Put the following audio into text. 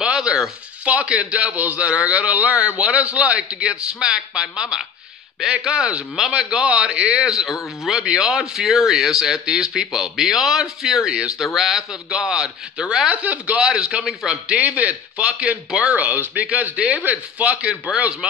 Motherfucking devils that are going to learn what it's like to get smacked by mama. Because Mama God is beyond furious at these people. Beyond furious, the wrath of God. The wrath of God is coming from David fucking Burrows, because David fucking Burrows,